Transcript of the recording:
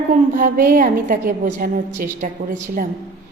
রকমভাবে আমি তাকে বোঝানোর চেষ্টা করেছিলাম।